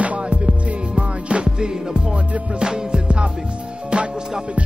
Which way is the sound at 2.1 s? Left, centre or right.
Right.